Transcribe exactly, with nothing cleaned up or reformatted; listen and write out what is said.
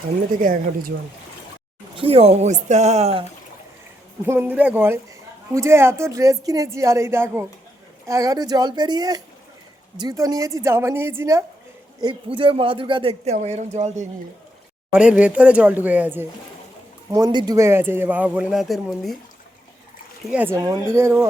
সামনে থেকে এক হাঁটু জল, কি অবস্থা বন্ধুরা। ঘরে পুজোয় এত ড্রেস কিনেছি, আর এই দেখো এক হাঁটু জল পেরিয়ে জুতো নিয়েছি, জামা নিয়েছি না, এই পুজোয় মা দুর্গা দেখতে হবে এরকম জল ঠেকিয়ে। ঘরের ভেতরে জল ঢুকে গেছে, মন্দির ডুবে গেছে, এই যে বাবা ভোলেনাথের মন্দির, ঠিক আছে, মন্দিরেরও।